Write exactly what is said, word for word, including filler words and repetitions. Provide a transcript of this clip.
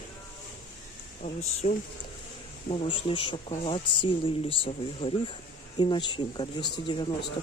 А ось молочний шоколад, цілий лісовий горіх і начинка двісті дев'яносто.